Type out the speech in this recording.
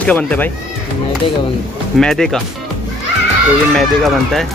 क्या बनता है भाई? मैदे का बनता है। मैदे का। तो ये मैदे का बनता है।